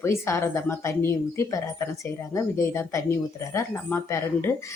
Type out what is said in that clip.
போய் சாரதாம்மா தண்ணியை ஊற்றி பிரார்த்தனை செய்கிறாங்க. விஜய் தான் தண்ணி ஊற்றுறாரு. அந்த அம்மா பிறண்டு.